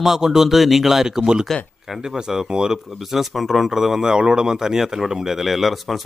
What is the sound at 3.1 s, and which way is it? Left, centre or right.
Speech, centre.